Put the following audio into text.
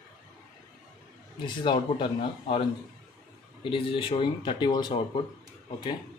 This is the output terminal, orange. It is showing 30 volts output. Okay.